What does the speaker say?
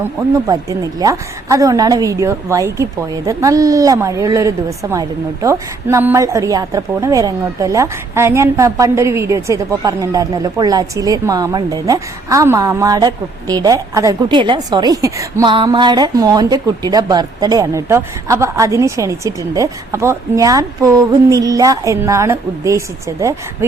ഒന്നും പറ്റുന്നില്ല. അതുകൊണ്ടാണ് വീഡിയോ വൈകിപ്പോയത്. നല്ല മഴയുള്ളൊരു ദിവസമായിരുന്നു കേട്ടോ. നമ്മൾ ഒരു യാത്ര പോകണ വേറെ എങ്ങോട്ടല്ല. ഞാൻ പണ്ടൊരു വീഡിയോ ചെയ്തപ്പോൾ പറഞ്ഞിട്ടുണ്ടായിരുന്നല്ലോ പൊള്ളാച്ചിയിൽ മാമ ഉണ്ടെന്ന്. ആ മാമാടെ കുട്ടിയുടെ, അതെ കുട്ടിയല്ല സോറി, മാമാടെ മോന്റെ കുട്ടിയുടെ ബർത്ത്ഡേ ആണ് കേട്ടോ. അപ്പൊ അതിന് ക്ഷണിച്ചിട്ടുണ്ട്. അപ്പോൾ ഞാൻ പോകുന്നില്ല എന്നാണ് ഉദ്ദേശിച്ചത്.